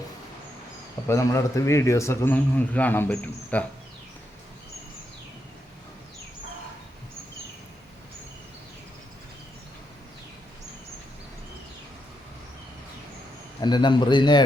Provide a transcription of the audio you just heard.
അപ്പോൾ നമ്മുടെ അടുത്ത വീഡിയോസൊക്കെ നിങ്ങൾക്ക് കാണാൻ പറ്റും കേട്ടോ. എന്റെ നമ്പർ ഇതിനെ.